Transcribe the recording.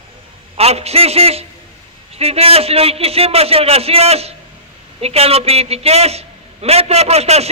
Αυξήσεις στη νέα συλλογική σύμβαση εργασίας, ικανοποιητικές, μέτρα προστασίας.